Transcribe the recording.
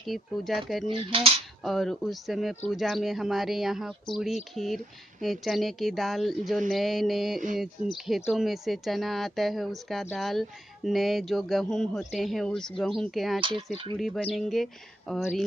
की पूजा करनी है और उस समय पूजा में हमारे यहाँ पूड़ी, खीर, चने की दाल, जो नए नए खेतों में से चना आता है उसका दाल, नए जो गेहूँ होते हैं उस गेहूँ के आटे से पूड़ी बनेंगे और।